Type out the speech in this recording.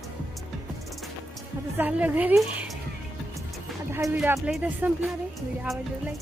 आता चाललो घरी. आता हा व्हिडिओ आपल्या इथं संपणार आहे. व्हिडिओ आवडला लाईक.